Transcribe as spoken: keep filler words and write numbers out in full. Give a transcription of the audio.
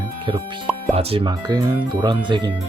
케로피. 마지막은 노란색인.